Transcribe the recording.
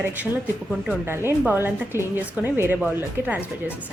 డైరెక్షన్లో తిప్పుకుంటూ ఉండాలి. నేను బౌల్ అంతా క్లీన్ చేసుకుని వేరే బౌల్లోకి ట్రాన్స్ఫర్ చేసేసాను.